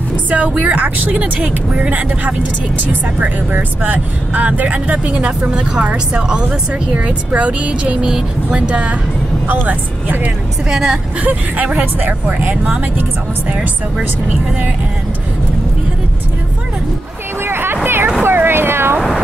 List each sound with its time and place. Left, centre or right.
0.3 s a woman's voice: right
10.7 s a woman's voice: centre
11.1 s a woman's voice: right
17.4 s vehicle: right
18.2 s a sound: right